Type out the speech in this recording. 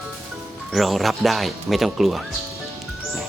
รองรับได้ไม่ต้องกลัว